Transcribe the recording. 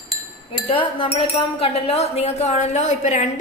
ഇട്ട് നമ്മളിപ്പം കണ്ടല്ലോ, നിങ്ങൾക്ക് കാണല്ലോ, ഇപ്പൊ രണ്ട്.